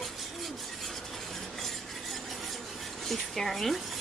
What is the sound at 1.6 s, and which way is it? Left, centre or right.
Stir, centre.